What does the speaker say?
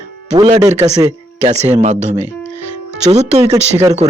পোলার্ডের কাছে ক্যাচের মাধ্যমে। চতুর্থ উইকেট শিকার করে।